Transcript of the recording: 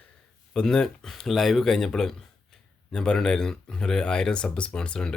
ഒന്ന് ലൈവ് കഴിഞ്ഞപ്പോൾ ഞാൻ പറഞ്ഞിട്ടുണ്ടായിരുന്നു ഒരു 1000 സബ് സ്പോൺസർ ഉണ്ട്.